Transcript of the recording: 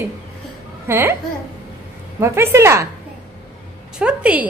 হ্যাঁ, ভয় পাইছিলা সত্যি?